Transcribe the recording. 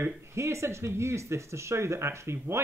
He essentially used this to show that actually white